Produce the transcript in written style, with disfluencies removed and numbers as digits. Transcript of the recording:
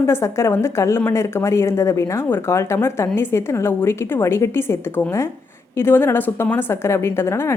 சர்க்கரை வந்து கல் மண் இருக்க மாதிரி இருந்தது அப்படின்னா ஒரு 1/4 டம்ளர் தண்ணி சேர்த்து நல்லா உருக்கிட்டு வடிகட்டி சேர்த்துக்கோங்க. இது வந்து நல்லா சுத்தமான சர்க்கரை அப்படின்றதுனால நான்